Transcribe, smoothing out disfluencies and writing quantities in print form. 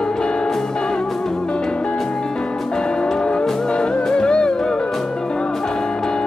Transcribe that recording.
(no speech)